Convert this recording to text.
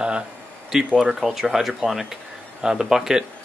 Deep water culture, hydroponic. The bucket.